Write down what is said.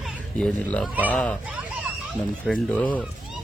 ಏನಿಲ್ಲಪ್ಪ, ನನ್ನ ಫ್ರೆಂಡು.